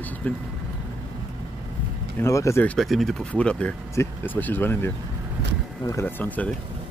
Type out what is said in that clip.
She's been, you know what? Because they're expecting me to put food up there. See? That's why she's running there. Oh, look at that sunset, eh?